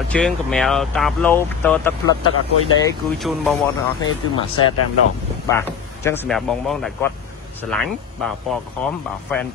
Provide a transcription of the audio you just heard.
ជើងកម្រាលតាបឡូតទឹកផ្លិតទឹកអាគុយដេគឺជូនបងប្អូនទាំងអស់គ្នាគឺមួយសេតតែម្ដងបាទអញ្ចឹងសម្រាប់បងបងដែលគាត់ស្រឡាញ់បាទពណ៌ក្រហមបាទ fan។